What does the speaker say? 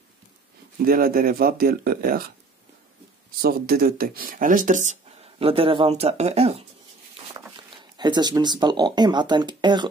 ندير la dérivée ديال ER sur d de t. علاش درت la dérivée نتاع ER؟ حيتاش بالنسبة ل OM عطانك R.